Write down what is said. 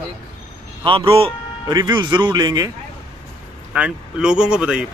हाँ bro, review ज़रूर लेंगे एंड लोगों को बताइए।